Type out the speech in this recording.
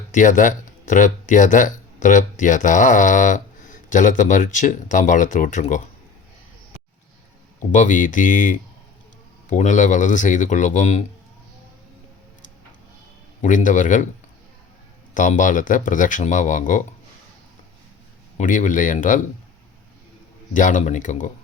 திருப்தியத திருப்தியத திருப்தியதா. ஜலத்தை மறித்து தாம்பாளத்தை விட்டுருங்கோ. உபவீதி பூணலை வலது செய்து கொள்ளவும். முடிந்தவர்கள் தாம்பாளத்தை பிரதட்சணமாக வாங்கோ. முடியவில்லை என்றால் தியானம் பண்ணிக்கோங்கோ.